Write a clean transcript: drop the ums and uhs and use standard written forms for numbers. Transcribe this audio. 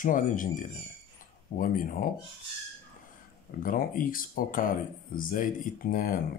شنو غادي نجي ندير هنا؟ ومنه grand X au carré زائد 2.